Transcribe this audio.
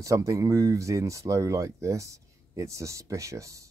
Something moves in slow like this, it's suspicious.